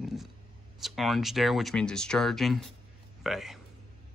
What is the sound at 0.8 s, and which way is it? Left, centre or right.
Speech, centre.